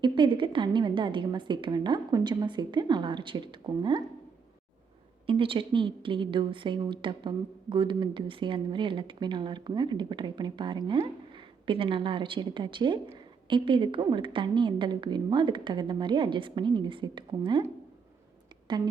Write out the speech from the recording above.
இப்போ இதுக்கு தண்ணி வந்து அதிகமாக சேர்க்க வேண்டாம், கொஞ்சமாக சேர்த்து நல்லா அரைச்சி எடுத்துக்கோங்க. இந்த சட்னி இட்லி, தோசை, ஊத்தப்பம், கோதுமை தோசை அந்த மாதிரி எல்லாத்துக்குமே நல்லாயிருக்குங்க. கண்டிப்பாக ட்ரை பண்ணி பாருங்கள். இப்போ இதை நல்லா அரைச்சி எடுத்தாச்சு. இப்போ இதுக்கு உங்களுக்கு தண்ணி எந்த அளவுக்கு வேணுமோ அதுக்கு தகுந்த மாதிரி அட்ஜஸ்ட் பண்ணி நீங்கள் சேர்த்துக்கோங்க. தண்ணி.